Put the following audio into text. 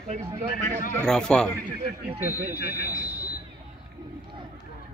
Rafa.